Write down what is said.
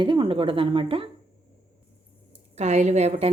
ఉండకూడదు అనమాట. కాయలు వేపటానికి.